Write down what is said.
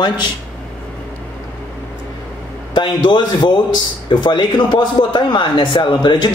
Tá em 12 volts. Eu falei que não posso botar em mais, né? Essa lâmpada é de